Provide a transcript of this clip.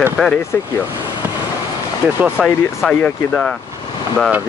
Refere é esse aqui, ó. A pessoa saía aqui da